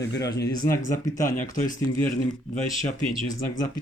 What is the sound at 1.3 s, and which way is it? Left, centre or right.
Speech, left.